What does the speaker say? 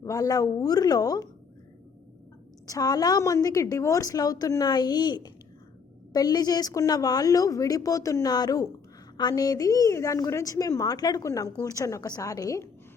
వాళ్ళ ఊర్లో చాలామందికి డివోర్స్లు అవుతున్నాయి, పెళ్లి చేసుకున్న వాళ్ళు విడిపోతున్నారు అనేది దాని గురించి మేము మాట్లాడుకున్నాం కూర్చొని ఒకసారి.